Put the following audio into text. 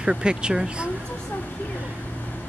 For pictures. Oh, these are so cute.